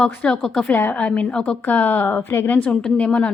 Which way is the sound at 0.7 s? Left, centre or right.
Left.